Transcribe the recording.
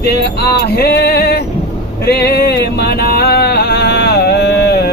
ते आहे रे मना.